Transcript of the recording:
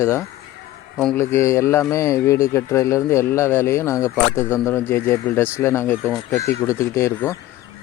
தான். உங்களுக்கு எல்லாமே வீடு கட்டுறதுலேருந்து எல்லா வேலையும் நாங்கள் பார்த்து தந்துடுறோம். ஜேஜே பில்டர்ஸில் நாங்கள் இப்போ கட்டி கொடுத்துக்கிட்டே இருக்கோம்.